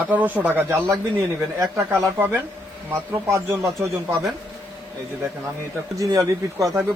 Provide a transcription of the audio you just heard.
1800 টাকা, যার লাগবে নিয়ে নেবেন। একটা কালার পাবেন মাত্র 5 জন বা 6 জন পাবেন। এই যে দেখেন, আমি এটা অরিজিনাল রিপিট করা থাকবে।